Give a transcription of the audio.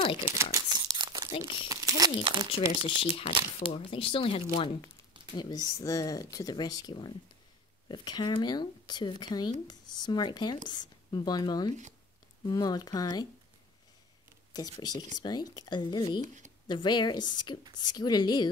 I like her cards. I think, how many ultra rares has she had before? I think she's only had one, and it was the To the Rescue one. We have Caramel, Two of a Kind, Smarty Pants, Bon Bon, Maud Pie, Desperate Secret Spike, a Lily. The rare is Scootaloo.